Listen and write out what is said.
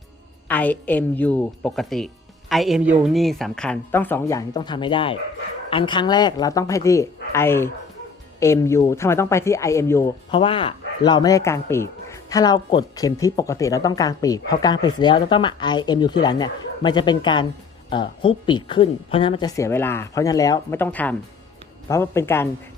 IMU ปกติ IMU นี่สำคัญต้องสองอย่างนี้ต้องทำให้ได้ อันครั้งแรกเราต้องไปที่ IMU ทำไมต้องไปที่ IMU เพราะว่าเราไม่ได้กางปีก ถ้าเรากดเข็มทิศปกติเราต้องกางปีก พอกางปีกเสร็จแล้วเราต้องมา IMU ทีหลังเนี่ย มันจะเป็นการ ฮุบปีกขึ้น เพราะฉะนั้นมันจะเสียเวลา เพราะฉะนั้นแล้วไม่ต้องทำ เพราะว่าเป็นการ